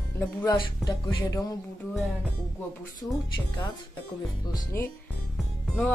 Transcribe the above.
Nebudu až, jakože domů budu jen u Globusu čekat, jakoby v Plzni. No.